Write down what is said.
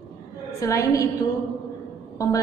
Selain itu,